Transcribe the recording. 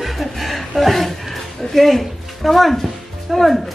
Okay, come on, come on.